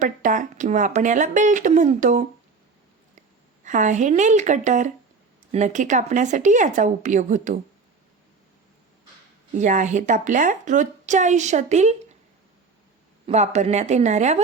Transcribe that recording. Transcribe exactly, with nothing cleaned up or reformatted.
पट्टा किंवा आपण याला बेल्ट म्हणतो. हा आहे नेल कटर, नखे कापण्यासाठी याचा उपयोग होतो. या आहेत आपल्या रोजच्या आयुष्यातील वापरण्यात येणाऱ्या.